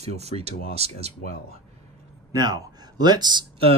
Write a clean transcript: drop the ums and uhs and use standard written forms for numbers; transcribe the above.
Feel free to ask as well. Now, let's